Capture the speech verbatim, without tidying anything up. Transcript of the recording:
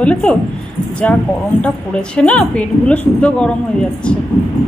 বলে তো যা গরমটা পড়েছে না, পেটগুলো শুদ্ধ গরম হয়ে যাচ্ছে।